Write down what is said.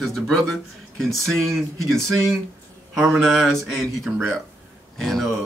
Because the brother can sing, he can sing, harmonize, and he can rap. And